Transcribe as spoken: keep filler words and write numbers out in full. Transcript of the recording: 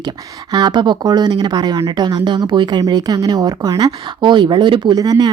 അപ്പോൾ പൊക്കോളൂ എന്നിങ്ങനെ പറയുവാണ് കേട്ടോ. നന്ദു അങ്ങ് പോയി കഴിയുമ്പോഴേക്കും അങ്ങനെ ഓർക്കുവാണ്, ഓ ഇവളൊരു പുലി തന്നെയാണ്.